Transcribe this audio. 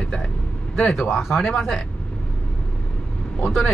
いたい。でないと分かれません。本当ね。